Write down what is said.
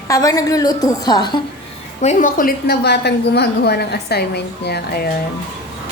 Habang nagluluto ka, may makulit na batang gumagawa ng assignment niya. Ayan.